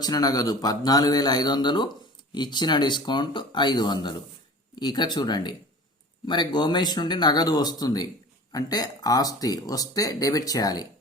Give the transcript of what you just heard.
వచ్చిన నగదు 14,500, ఇచ్చిన డిస్కౌంట్ 500. ఇక చూడండి, మరి గోమేష్ నుండి నగదు వస్తుంది అంటే ఆస్తి వస్తే డెబిట్ చేయాలి.